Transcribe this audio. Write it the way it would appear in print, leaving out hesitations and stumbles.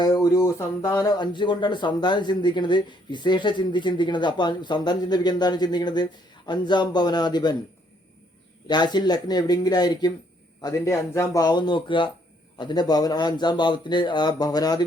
ഒരു സന്താനം 5 കൊണ്ടാണ് സന്താനം ചിന്തിക്കുന്നത്, വിശേഷ ചിന്തിക്കുന്നത്. അപ്പൊ സന്താനം ചിന്തിപ്പിക്കാൻ എന്താണ് ചിന്തിക്കുന്നത്? അഞ്ചാം ഭവനാധിപൻ രാശിയിൽ ലഗ്നം എവിടെയെങ്കിലും ആയിരിക്കും. അതിന്റെ അഞ്ചാം ഭാവം നോക്കുക. അതിന്റെ ആ അഞ്ചാം ഭാവത്തിന്റെ ആ ഭവനാധിപൻ.